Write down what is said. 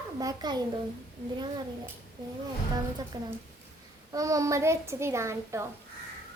ബാക്കായി തോന്നുന്നു, എന്തിനാണെന്നറിയില്ല. പിന്നെ ബാക്കാവുന്ന ചെക്കനാണ്. അപ്പോൾ മുഹമ്മദ് വെച്ചത് ഇതാണ് കേട്ടോ.